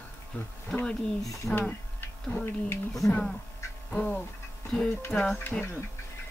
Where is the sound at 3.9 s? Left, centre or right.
Centre.